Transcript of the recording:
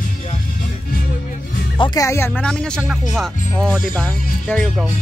Okay, ayan. Marami na siyang nakuha. Oh, di ba? There you go.